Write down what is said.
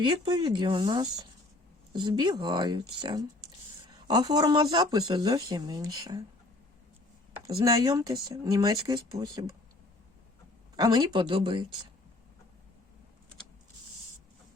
Відповіді у нас збігаються, а форма запису зовсім інша. Знайомтеся, німецький спосіб. А мені подобається.